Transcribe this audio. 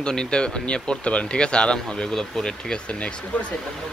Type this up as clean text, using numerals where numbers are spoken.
নিয়ে পড়তে পারেন, ঠিক আছে, আরাম হবে এগুলো পরে, ঠিক আছে। নেক্সট।